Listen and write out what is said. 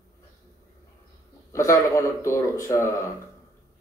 Matagal ako nagturo sa